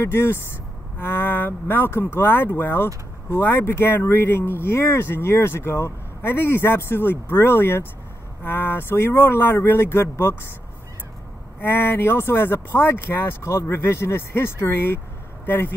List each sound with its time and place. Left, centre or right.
0.0 s speech: left
11.6 s speech: left